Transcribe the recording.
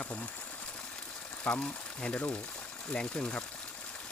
ผม ปั๊มแฮนด์ลูแรงครึ่งครับ